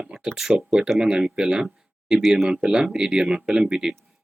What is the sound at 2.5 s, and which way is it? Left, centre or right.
Speech, centre.